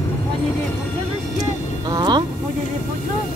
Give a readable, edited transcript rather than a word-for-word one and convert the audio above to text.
Prenez des photos, monsieur. Ah. Vous prenez des photos?